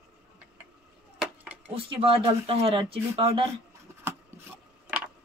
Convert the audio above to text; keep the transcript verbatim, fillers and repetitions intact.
उसके बाद डलता है red chilli powder.